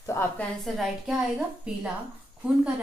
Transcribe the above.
तो आपका answer right क्या आएगा? पीला। खून का।